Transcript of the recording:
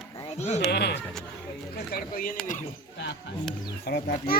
કરી.